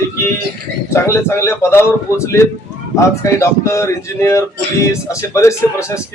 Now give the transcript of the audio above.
की चांगल्या चांगल्या पदावर पोहोचलेत. आज काही doctor, engineer, police असे बरेचसे प्रशासकीय.